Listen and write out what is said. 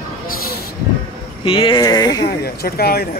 ये छोटका।